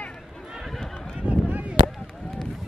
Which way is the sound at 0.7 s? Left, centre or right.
Centre.